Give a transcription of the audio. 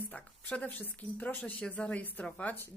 Tak, przede wszystkim proszę się zarejestrować.